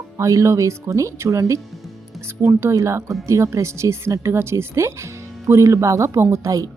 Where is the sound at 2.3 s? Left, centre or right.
Right.